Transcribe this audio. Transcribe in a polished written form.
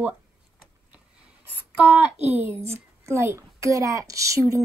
Scott is like good at shooting.